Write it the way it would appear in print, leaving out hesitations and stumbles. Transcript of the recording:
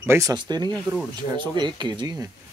भाई सस्ते नहीं है अखरोट, 600 के 1 kg हैं।